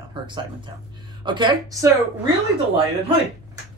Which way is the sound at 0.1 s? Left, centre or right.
Centre.